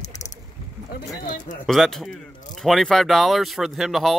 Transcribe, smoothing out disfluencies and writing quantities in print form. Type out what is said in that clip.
What are we doing? Was that $25 for him to haul?